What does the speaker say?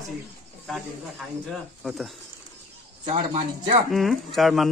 काटिन्छ, खाइन्छ। हो त। चाड मानिन्छ। चाड।